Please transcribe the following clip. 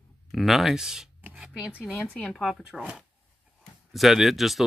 Nice. Fancy Nancy and Paw Patrol. Is that it? Just